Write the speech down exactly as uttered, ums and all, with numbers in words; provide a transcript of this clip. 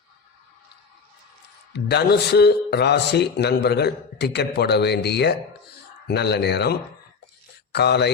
தனுசு ராசி நண்பர்கள் டிக்கெட் போட வேண்டிய நல்ல நேரம் காலை.